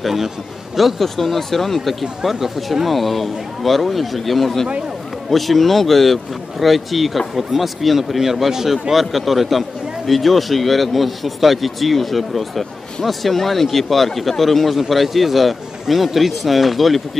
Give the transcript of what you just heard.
Конечно. Жалко то, что у нас все равно таких парков очень мало в Воронеже, где можно очень многое пройти, как вот в Москве, например, большой парк, который там идешь и говорят, можешь устать идти уже просто. У нас все маленькие парки, которые можно пройти за минут 30, наверное, вдоль и поперек.